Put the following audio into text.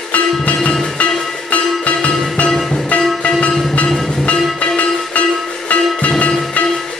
(no speech)